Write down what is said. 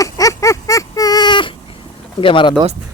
કે મારા દોસ્ત.